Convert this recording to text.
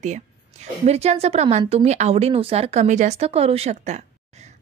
मिरच्यांचं प्रमाण तुम्ही आवडीनुसार कमी जास्त करू शकता.